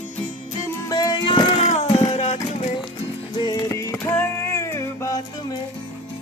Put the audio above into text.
दिन में या रात में, मेरी हर बात में।